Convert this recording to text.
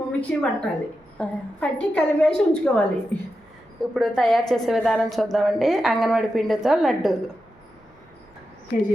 Mixie పట్టాలి. పట్టి కలిపేసి ఉంచుకోవాలి. ఇప్పుడు తయారు చేసే విధానం చూద్దామండి. అంగన్వాడి పిండితో లడ్డూలు. కేజీ.